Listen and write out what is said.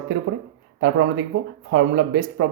উপরে। তারপর আমরা দেখব ফর্মুলা বেসড।